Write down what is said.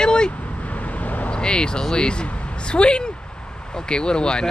Italy? Jeez Louise. Sweden? Okay, what do I know?